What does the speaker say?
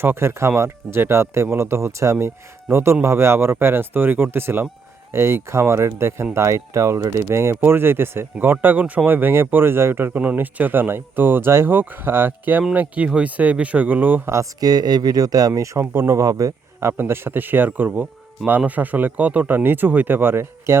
শখের খামার, যেটাতে মূলত হচ্ছে আমি নতুনভাবে আবারও প্যারেন্টস তৈরি করতেছিলাম। এই খামারের দেখেন দায়িত্বটা অলরেডি ভেঙে পড়ে যাইতেছে। ঘরটা কোন সময় ভেঙে পড়ে যায় ওটার কোনো নিশ্চয়তা নাই। তো যাই হোক, কেমনে কি হয়েছে এই বিষয়গুলো আজকে এই ভিডিওতে আমি সম্পূর্ণভাবে আপনাদের সাথে শেয়ার করব। মানুষ আসলে কতটা নিচু হইতে পারে, কেন।